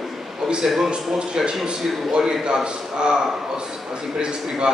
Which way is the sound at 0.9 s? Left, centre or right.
Centre.